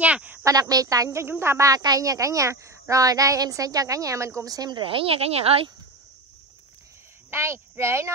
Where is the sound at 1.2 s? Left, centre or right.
Right.